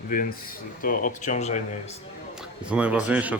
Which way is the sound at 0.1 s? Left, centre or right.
Left.